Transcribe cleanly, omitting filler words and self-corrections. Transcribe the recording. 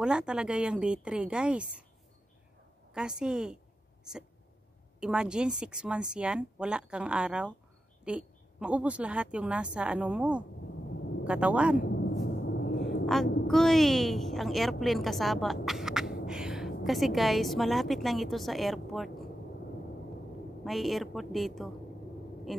Wala talaga yung day 3, guys. Kasi, imagine 6 months yan, wala kang araw. Di, maubos lahat yung nasa ano mo, katawan. Agoy, ang airplane kasaba. Kasi guys, malapit lang ito sa airport. May airport dito.